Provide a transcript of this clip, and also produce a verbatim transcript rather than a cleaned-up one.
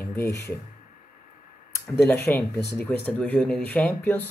Invece della Champions, di questi due giorni di Champions.